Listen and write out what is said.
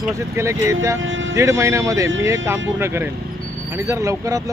आश्वासित केले की येत्या 1.5 महिन्यामध्ये मी हे काम पूर्ण करेल आणि जर लवकरात.